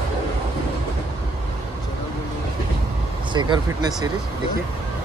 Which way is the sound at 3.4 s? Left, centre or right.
Centre.